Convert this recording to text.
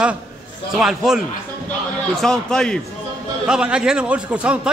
صباح الفل، كل سنة وأنت طيب. طبعا اجي هنا ما اقولش كل سنة وأنت طيب.